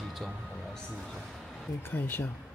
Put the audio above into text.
中，我们来试一下，可以看一下。